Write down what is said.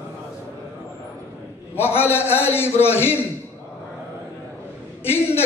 Ve ala ali İbrahim.